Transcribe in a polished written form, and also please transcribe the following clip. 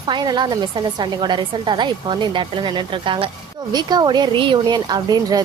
ஃபைனலாக அந்த மிஸ் அண்டர்ஸ்டாண்டிங்கோட ரிசல்ட்டாக தான் இப்போ வந்து இந்த இடத்துல நின்றுட்டு இருக்காங்க. ஸோ வீக்காவுடைய ரீயூனியன் அப்படின்றது.